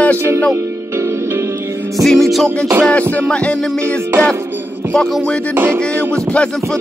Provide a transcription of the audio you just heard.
You know. See me talking trash and my enemy is death. Fucking with a nigga, it was pleasant for.